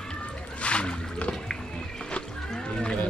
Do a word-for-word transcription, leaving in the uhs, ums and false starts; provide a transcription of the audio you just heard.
嗯，应该。